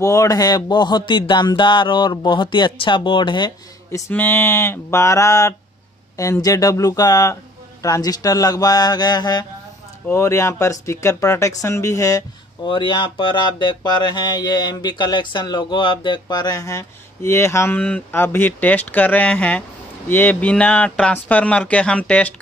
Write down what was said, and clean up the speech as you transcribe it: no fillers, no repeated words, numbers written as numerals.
Board है बहुत ही दमदार और बहुत ही अच्छा बोर्ड है। इसमें 12 NJW का ट्रांजिस्टर लगवाया गया है और यहाँ पर स्पीकर प्रोटेक्शन भी है। और यहाँ पर आप देख पा रहे हैं ये MB collection लोगो आप देख पा रहे हैं। ये हम अभी टेस्ट कर रहे हैं, ये बिना ट्रांसफार्मर के हम टेस्ट।